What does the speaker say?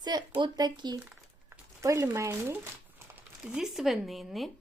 Це отакі пельмені зі свинини.